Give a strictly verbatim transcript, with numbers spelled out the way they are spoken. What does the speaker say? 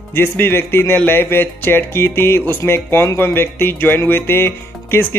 जिस भी व्यक्ति ने लाइव चैट की थी उसमें कौन कौन व्यक्ति ज्वाइन हुए थे, किस।